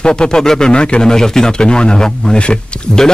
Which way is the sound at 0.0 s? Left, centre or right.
Left.